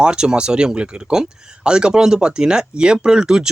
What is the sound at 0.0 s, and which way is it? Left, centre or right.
Speech, right.